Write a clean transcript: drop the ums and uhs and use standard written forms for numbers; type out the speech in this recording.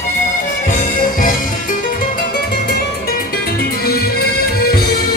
(no speech)